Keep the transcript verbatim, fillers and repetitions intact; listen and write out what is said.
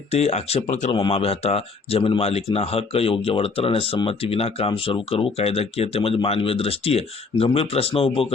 તે આક્ષેપ પણ કરવામાં આવ્યા હતા. જમીન માલિકના હક, યોગ્ય વળતર અને સંમતિ વિના કામ શરૂ કરવું કાયદાકીય તેમજ માનવીય દ્રષ્ટિએ ગંભીર પ્રશ્નો ઊભો.